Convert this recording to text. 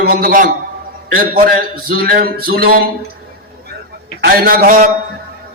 বন্ধুগণ, এরপরে জুলুম, আয়নাঘর।